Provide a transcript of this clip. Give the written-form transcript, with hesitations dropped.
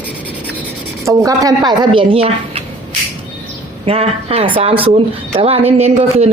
ตรงกับแผ่นป้ายทะเบียนเฮียนะ 530 แต่ว่าเน้นๆก็คือ